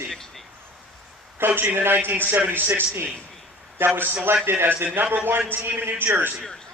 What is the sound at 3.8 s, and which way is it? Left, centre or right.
A man's voice, right.